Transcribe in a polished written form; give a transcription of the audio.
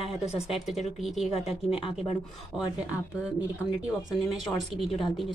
है तो सब्सक्राइब तो जरूर कीजिएगा ताकि मैं आगे बढ़ूँ। और आप मेरे कम्युनिटी ऑप्शन में मैं शॉर्ट्स की वीडियो डालती हूँ।